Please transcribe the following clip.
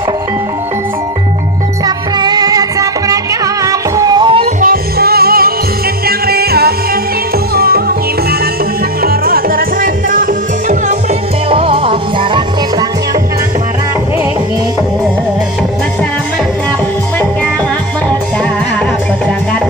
Sapret sapret kapul kendang reog ketimu ngimpalan menang loro terus lentro nyemplung telok jarake bang yang kalang marake ngeger. Mekap mekap mekap mekap pejangan.